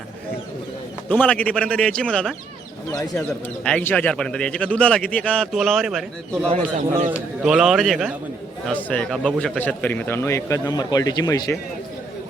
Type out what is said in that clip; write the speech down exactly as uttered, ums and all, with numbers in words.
तुम्हाला कितीपर्यंत द्यायची मग दादा? ऐंशी हजार. ऐंशी हजारपर्यंत द्यायची का? दुधाला किती आहे का तोलावर आहे बरे? तोलावरच आहे का? असं आहे का? बघू शकता शेतकरी मित्रांनो, एकच नंबर क्वालिटीची म्हैस आहे.